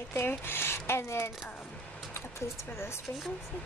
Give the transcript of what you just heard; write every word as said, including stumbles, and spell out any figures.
Right there. And then um, a place for the sprinkles.